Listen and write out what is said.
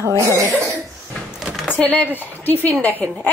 হবে হবে। ছেলের টিফিন দেখেন।